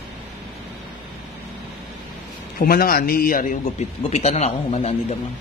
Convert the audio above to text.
Human lang ani, iyari o gupit. Gupitan na lang ako human ani dama.